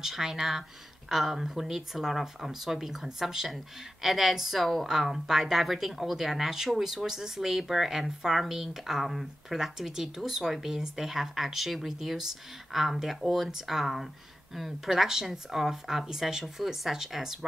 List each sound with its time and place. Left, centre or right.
0.0 s speech: centre